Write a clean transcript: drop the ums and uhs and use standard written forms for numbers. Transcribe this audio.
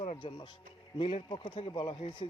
করার জন্য মিলের পক্ষ থেকে বলা হয়েছে।